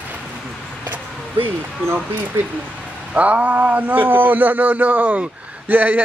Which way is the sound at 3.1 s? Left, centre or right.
Right.